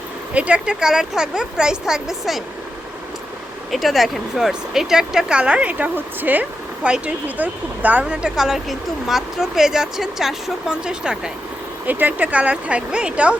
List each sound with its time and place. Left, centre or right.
0.3 s speech: centre
3.7 s speech: centre; by 8.3 s right
8.4 s speech: centre
11.9 s speech: right